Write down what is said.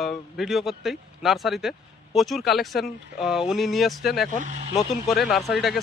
Video করতেই নার্সারিতে প্রচুর কালেকশন উনি নিয়ে এসছেন এখন নতুন করে নার্সারিটাকে।